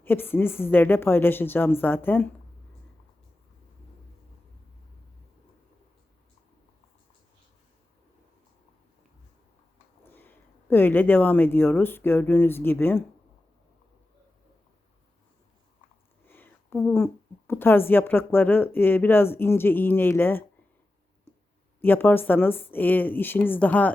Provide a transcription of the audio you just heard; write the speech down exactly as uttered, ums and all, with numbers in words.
Hepsini sizlerle paylaşacağım zaten. Böyle devam ediyoruz. Gördüğünüz gibi. Bu, bu tarz yaprakları e, biraz ince iğneyle yaparsanız e, işiniz daha